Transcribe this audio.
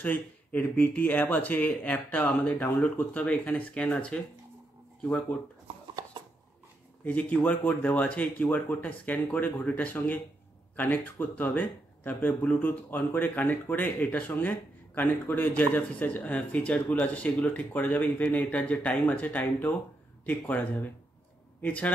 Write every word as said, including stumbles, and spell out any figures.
এর বিটি অ্যাপ আছে, এই অ্যাপটা আমাদের ডাউনলোড করতে হবে। এখানে স্ক্যান আছে কিউআর কোড, এই যে কিউআর কোড দেওয়া আছে, এই কিউআর কোডটা স্ক্যান করে ঘড়িটার সঙ্গে কানেক্ট করতে হবে। তারপরে ব্লুটুথ অন করে কানেক্ট করে এটার সঙ্গে কানেক্ট করে যা যা ফিচার ফিচারগুলো আছে সেগুলো ঠিক করা যাবে। ইভেন এটার যে টাইম আছে টাইমটাও ঠিক করা যাবে। এছাড়া।